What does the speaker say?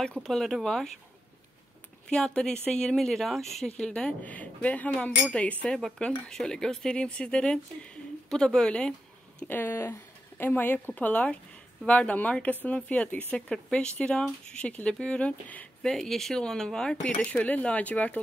Kupaları var. Fiyatları ise 20 lira şu şekilde. Ve hemen burada ise bakın şöyle göstereyim sizlere. Bu da böyle emaye kupalar. Verda markasının fiyatı ise 45 lira. Şu şekilde bir ürün ve yeşil olanı var. Bir de şöyle lacivert.